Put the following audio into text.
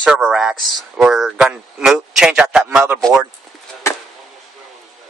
Server racks. We're going to change out that motherboard.